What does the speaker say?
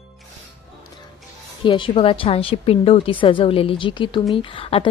ही अशी बघा छानशी पिंड होती सजवलेली, जी की तुम्ही आता.